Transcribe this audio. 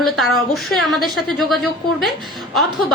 তারা অবশ্যই আমাদের সাথে যোগাযোগ করবেন, অথবা।